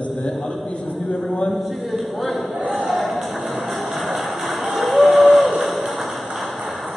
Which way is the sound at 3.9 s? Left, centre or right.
Centre.